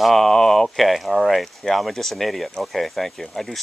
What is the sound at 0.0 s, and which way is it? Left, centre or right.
Speech, centre.